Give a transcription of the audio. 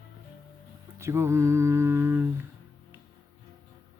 지금.